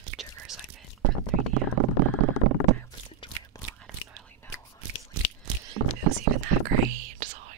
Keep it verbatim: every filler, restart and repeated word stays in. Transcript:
Trigger assortment for three D O. Um, I hope it's enjoyable. I don't really know, honestly, if it was even that great. So.